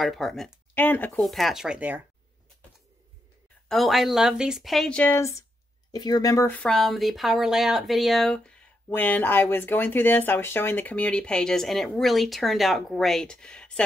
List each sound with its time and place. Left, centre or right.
0.0 s speech: centre
0.7 s speech: left
1.2 s speech: centre
1.8 s speech: right
3.6 s speech: centre
4.8 s speech: centre
5.1 s speech: left
6.1 s speech: left
6.7 s speech: centre
8.8 s speech: left; by 13.8 s centre